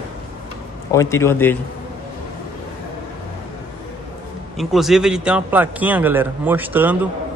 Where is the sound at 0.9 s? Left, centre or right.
Centre.